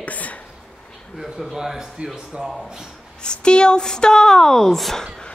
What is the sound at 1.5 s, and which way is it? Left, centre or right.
Speech, centre.